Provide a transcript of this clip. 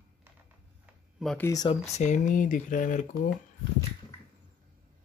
बाकी सब सेम ही दिख रहा है मेरे को।